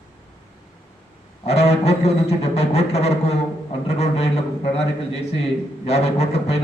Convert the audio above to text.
60 కోట్ల నుంచి 70 కోట్ల వరకు అండర్ గ్రౌండ్ డ్రైన్లకు ప్రణాళికలు చేసి 50 కోట్ల పైన.